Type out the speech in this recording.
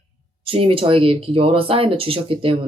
주님이 저에게 이렇게 여러 사인을 주셨기 때문에.